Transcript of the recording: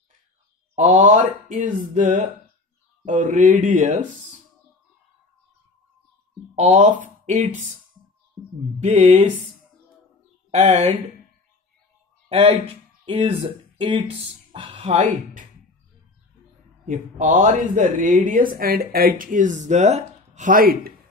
R is the radius of its base and h is its height. If R is the radius and h is the height,